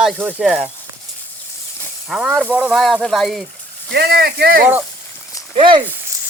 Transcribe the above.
সরষে। আমার বড় ভাই আছে বাইক। কে রে কে? বড়। এই।